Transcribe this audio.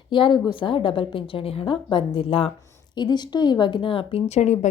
ಯಾರಿಗೂ ಸಹ ಡಬಲ್ ಪಿಂಚಣಿ ಹಣ ಬಂದಿಲ್ಲ. ಇದಿಷ್ಟು ಇವಾಗಿನ ಪಿಂಚಣಿ ಬಗ್ಗೆ.